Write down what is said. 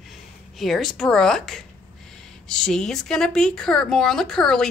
Here's Brooke. She's gonna be more on the curly